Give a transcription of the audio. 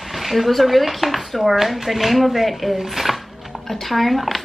It was a really cute store. The name of it is A Time